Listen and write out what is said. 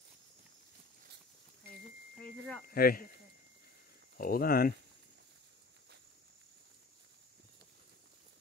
Praise her up. Hey, hold on.